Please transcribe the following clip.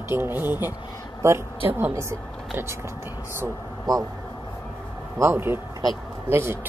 नहीं है, पर जब हम इसे टच करते हैं, so wow wow dude, like legit.